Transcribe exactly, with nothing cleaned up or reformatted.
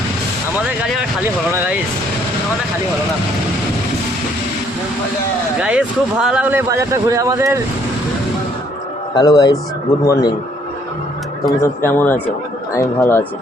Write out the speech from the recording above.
আমাদের গাড়ি আর খালি হলো না গাইস, আমাদের খালি হলো না গাইস। খুব ভালো লাগলো এই বাজারটা ঘুরে আমাদের। Hello guys, good morning. তোমরা সব কেমন আছো? আমি ভালো আছি।